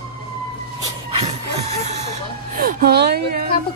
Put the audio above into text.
Hi.